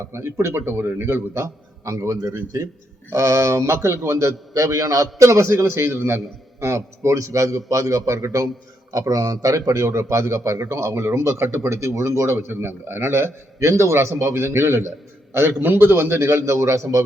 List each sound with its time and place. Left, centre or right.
0.1 s a man's voice: right